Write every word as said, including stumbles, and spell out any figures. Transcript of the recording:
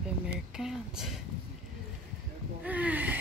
Supermercado.